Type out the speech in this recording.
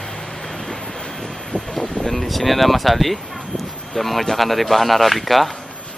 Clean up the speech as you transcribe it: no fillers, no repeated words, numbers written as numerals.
Dan di sini ada Mas Ali yang mengerjakan dari bahan Arabica.